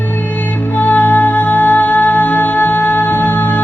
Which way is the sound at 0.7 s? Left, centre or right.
Left.